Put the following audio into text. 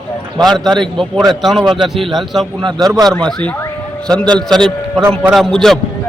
12 તારીખ બપોરે 3 વાગ્યાથી લાલશાહપુરના દરબારમાંથી સંદલ શરીફ પરંપરા મુજબ.